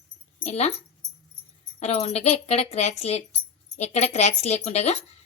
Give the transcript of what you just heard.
ఇలా రౌండ్గా ఎక్కడ క్రాక్స్ లేకుండా.